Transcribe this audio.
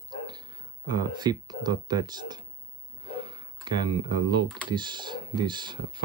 Fib.test can load this